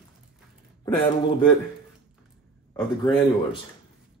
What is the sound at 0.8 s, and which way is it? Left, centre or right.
Speech, centre.